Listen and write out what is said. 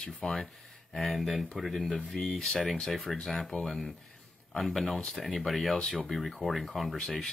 You find, and then put it in the V setting, say for example, and unbeknownst to anybody else, you'll be recording conversations.